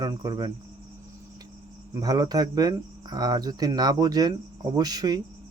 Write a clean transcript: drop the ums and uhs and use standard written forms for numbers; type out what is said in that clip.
করবেন। ভালো থাকবেন। আর যদি না বোঝেন অবশ্যই।